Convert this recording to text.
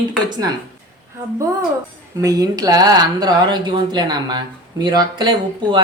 ఇంటికి వచ్చినాను. అబ్బో. మీ ఇంట్లో అందరూ ఆరోగ్యవంతులేనమ్మా, మీరు ఒక్కలే ఉప్పు.